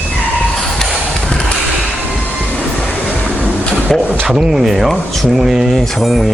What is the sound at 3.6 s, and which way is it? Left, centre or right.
Printer, left.